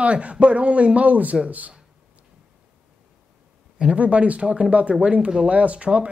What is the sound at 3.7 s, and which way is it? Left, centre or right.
Speech, right.